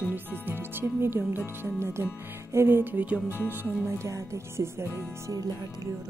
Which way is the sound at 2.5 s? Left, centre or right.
Right.